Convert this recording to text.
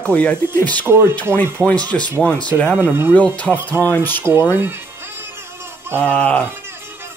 I think they've scored 20 points just once, so they're having a real tough time scoring.